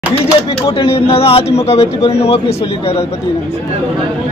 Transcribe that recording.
BJP கூட்டணி இருந்தால் தான் அதிமுக வெற்றி பெறும்னு ஓபிஎஸ் சொல்லியிருக்காரு, அதை பத்தி.